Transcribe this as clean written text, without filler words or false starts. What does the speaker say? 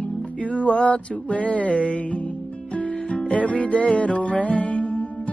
You walked away. Every day it'll rain.